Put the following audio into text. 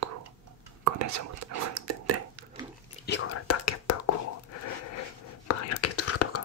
꺼내지 못하고 있는데 이거를 닦겠다고 막 이렇게 누르다가.